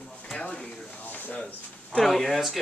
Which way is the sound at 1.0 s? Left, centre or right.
Left.